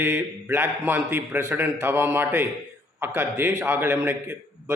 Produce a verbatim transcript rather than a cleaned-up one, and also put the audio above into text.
બ્લેકમાંથી president થવા માટે આખા દેશ આગળ એમણે.